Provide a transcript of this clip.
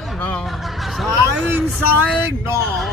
Saing, saing, no.